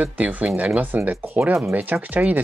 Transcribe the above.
っていう風になりますんで、これはめちゃくちゃいいです。